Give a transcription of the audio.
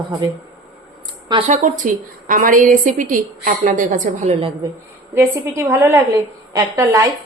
হবে। আশা করছি আমার এই রেসিপিটি আপনাদের কাছে ভালো লাগবে। রেসিপিটি ভালো লাগলে একটা লাইক।